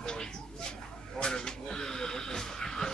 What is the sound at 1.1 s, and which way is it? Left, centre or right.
A man's voice, left.